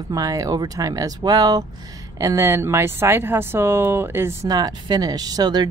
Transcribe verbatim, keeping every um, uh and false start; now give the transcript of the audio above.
My overtime as well. And then my side hustle is not finished. So they're